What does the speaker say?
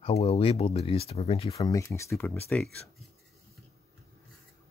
how well labeled it is to prevent you from making stupid mistakes.